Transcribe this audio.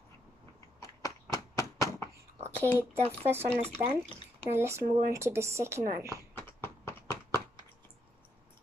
Okay, the first one is done. Now let's move on to the second one.